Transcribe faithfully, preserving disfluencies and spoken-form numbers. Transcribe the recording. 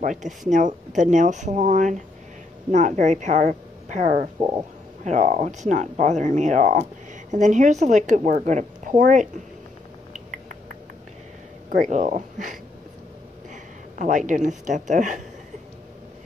Like the snail, the nail salon, not very power, powerful at all. It's not bothering me at all. And then here's the liquid. We're gonna pour it. Great little, I like doing this stuff though.